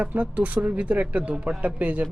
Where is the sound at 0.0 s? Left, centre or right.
Right.